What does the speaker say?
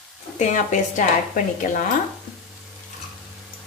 தேங்காய் பேஸ்ட்டை ஆட் பண்ணிக்கலாம்.